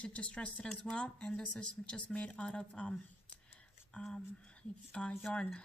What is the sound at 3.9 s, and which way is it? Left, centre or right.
Speech, centre.